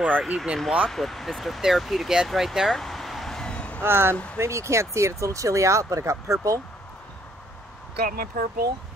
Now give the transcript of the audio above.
For our evening walk with Mr. Therapeutic Edge right there. Maybe you can't see it, it's a little chilly out, but I got purple. Got my purple.